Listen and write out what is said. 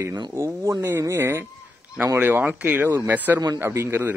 ஒவ்வொன்றையுமே நம்மளுடைய வாழ்க்கையில் ஒரு மெஷர்மெண்ட் அப்படிங்கிறது.